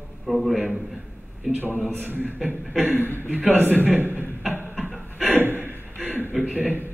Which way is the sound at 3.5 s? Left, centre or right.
Right.